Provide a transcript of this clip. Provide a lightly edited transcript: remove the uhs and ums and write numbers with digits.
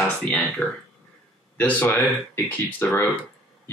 Past the anchor. This way, it keeps the rope.